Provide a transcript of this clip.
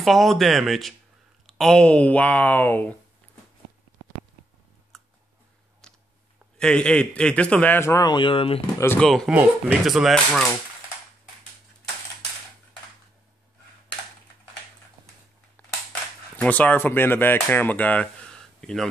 Fall damage. Oh, wow. Hey, hey, hey, this the last round, you heard me? Let's go. Come on. Make this the last round. I'm sorry for being a bad camera guy. You know what I'm